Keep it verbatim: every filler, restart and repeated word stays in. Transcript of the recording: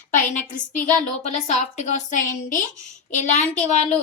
పైన క్రిస్పీగా, లోపల సాఫ్ట్గా వస్తాయండి. ఎలాంటి వాళ్ళు.